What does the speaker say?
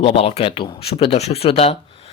ওয়া বারাকাতুহু। সুপ্রিয় দর্শক শ্রোতা,